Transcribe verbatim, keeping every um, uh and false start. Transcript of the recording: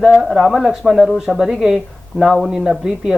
ರಾಮಲಕ್ಷ್ಮಣರು ಶಬರಿಗೆ, ನಾವು ನಿನ್ನ ಪ್ರೀತಿಯ.